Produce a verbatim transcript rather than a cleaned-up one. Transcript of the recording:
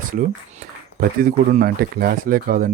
క్లాసులు ప్రతిదీ కూడా అంటే క్లాసులే కాదండి.